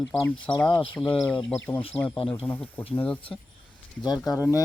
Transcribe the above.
Pump ছাড়া আসলে বর্তমান সময়ে পানি ওঠানো খুব কঠিন হয়ে যাচ্ছে, যার কারণে।